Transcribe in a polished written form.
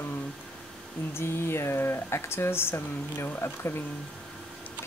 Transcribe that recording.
Indie actors, some upcoming.